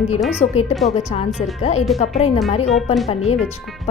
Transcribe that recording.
So கெட்டு போக chance இருக்குது. இதுக்கப்புறம் இந்த மாதிரி ஓப்பன் பண்ணியே வச்சு குக்.